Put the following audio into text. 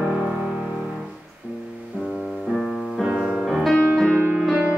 (no speech)